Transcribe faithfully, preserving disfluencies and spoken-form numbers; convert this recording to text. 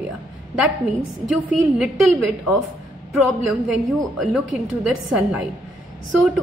That means you feel little bit of problem when you look into the sunlight. So to